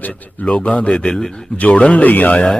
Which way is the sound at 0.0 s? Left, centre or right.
Left.